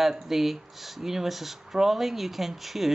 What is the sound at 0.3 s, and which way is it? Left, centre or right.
Speech, centre.